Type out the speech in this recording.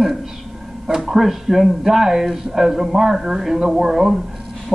A Christian dies as a martyr in the world.